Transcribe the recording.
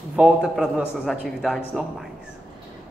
Volta para as nossas atividades normais.